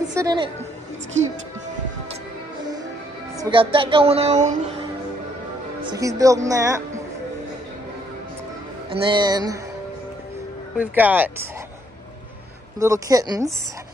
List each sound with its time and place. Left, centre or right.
0.1 s a woman's voice: centre
3.3 s speech: centre
5.9 s speech: centre
8.9 s speech: centre
10.8 s speech: centre
12.7 s speech: centre